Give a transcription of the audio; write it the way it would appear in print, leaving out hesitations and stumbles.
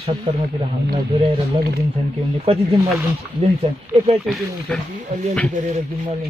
सत्कर्मतिर हामीलाई डोर्याएर लगिदिन्छन् कि उनले कति जिम्मा लिन्छन्, एकैचोटि लिन्छन् कि अलिअलि गरेर जिम्मा।